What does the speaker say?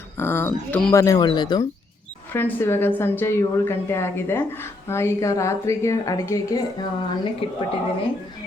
ತುಂಬಾ ಒಳ್ಳೆಯದು. ಫ್ರೆಂಡ್ಸ್, ಇವಾಗ ಸಂಜೆ 7 ಗಂಟೆ ಆಗಿದೆ. ಈಗ ರಾತ್ರಿಗೆ ಅಡುಗೆಗೆ ಅನ್ನಕ್ಕೆ ಇಟ್ಬಿಟ್ಟಿದ್ದೀನಿ.